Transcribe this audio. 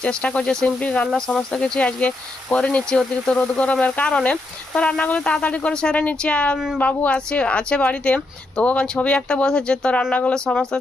চেষ্টা করছি সিম্পল রান্না সমস্ত কিছু আজকে করে নিচ্ছি অতিরিক্ত রোদ গরমের কারণে। তো রান্নাগুলো তাড়াতাড়ি করে সেরে নিচ্ছি। আর বাবু আছে আছে বাড়িতে, তো ওখানে ছবি আঁকতে বসেছে। তো রান্নাগুলো সমস্ত।